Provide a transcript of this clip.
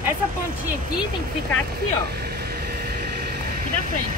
Essa pontinha aqui tem que ficar aqui, ó. Aqui na frente.